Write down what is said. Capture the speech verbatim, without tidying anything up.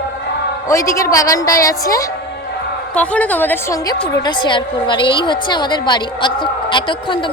ওই দিকের বাগানটাই আছে, কখনো তোমাদের সঙ্গে পুরোটা শেয়ার করবো। আর এই হচ্ছে আমাদের বাড়ি। অত এতক্ষণ।